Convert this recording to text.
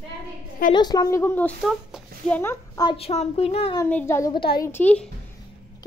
Hello अस्सलाम वालेकुम दोस्तों, जो है ना आज शाम को ही ना मेरी दादू बता रही थी।